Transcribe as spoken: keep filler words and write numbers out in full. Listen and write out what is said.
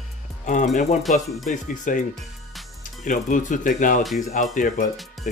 Um, and OnePlus was basically saying, you know, Bluetooth technology is out there, but the